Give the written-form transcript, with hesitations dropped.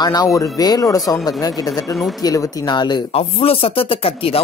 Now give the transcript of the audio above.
ஆனா ஒரு வேலோட சவுண்ட் பாத்தீங்கன்னா கிட்டத்தட்ட 174. அவ்வளவு சத்தத்தை கத்தி தான்.